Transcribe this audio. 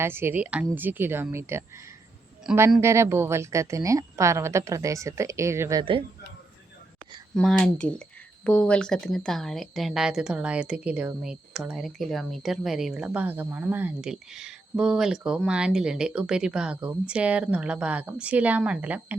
ശരാശരി 5 kilometre. വൻകര ഭൂവൽക്കത്തിന് പർവതപ്രദേശത്ത് 70. Mantle. ഭൂവൽക്കത്തിന് താഴെ 2900 kilometre വരെയുള്ള ഭാഗമാണ് മാന്റിൽ. ഭൂവൽക്കവും മാന്റിലിന്റെ ഉപരിഭാഗവും ചേർന്നുള്ള ഭാഗം ശിലാമണ്ഡലം.